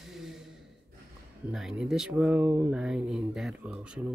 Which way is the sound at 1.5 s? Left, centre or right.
Centre.